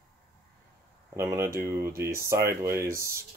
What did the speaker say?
And I'm going to do the sideways